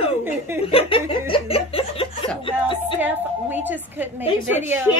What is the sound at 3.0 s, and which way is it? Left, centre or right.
A woman's voice, centre.